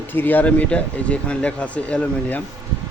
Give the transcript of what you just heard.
3RM এটা, এই যে এখানে লেখা আছে অ্যালুমিনিয়াম।